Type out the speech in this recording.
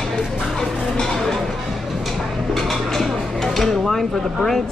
Get in line for the bread.